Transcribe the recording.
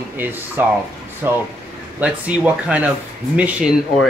Is solved. So let's see what kind of mission or